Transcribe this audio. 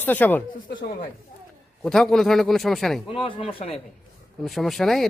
সুস্থ সবল, সুস্থ সবল ভাই, কোথাও কোনো ধরনের কোনো সমস্যা নেই? কোনো সমস্যা নেই ভাই। কোনো সমস্যা নাই।